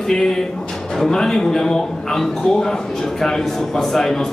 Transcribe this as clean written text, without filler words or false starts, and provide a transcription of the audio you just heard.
Che domani vogliamo ancora cercare di sorpassare i nostri.